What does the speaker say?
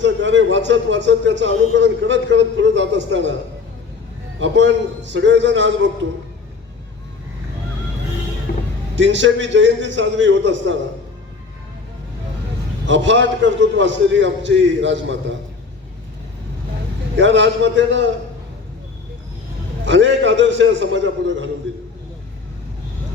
कार्य वाचत वाचत, त्याचं अनुकरण करत करत पुढे जात असताना आपण सगळेजण आज बघतो, 300वी जयंती साजरी होत असताना अफाट कर्तृत्व असलेली आमची राजमाता, या राजमातेनं अनेक आदर्श या समाजापुढे घालून दिले.